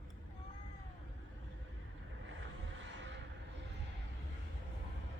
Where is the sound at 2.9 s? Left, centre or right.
Right.